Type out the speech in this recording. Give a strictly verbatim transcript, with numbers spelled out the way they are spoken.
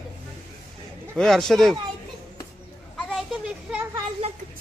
ఓయ్ హర్షదేవ్. అదైతే విగ్రహాలకు.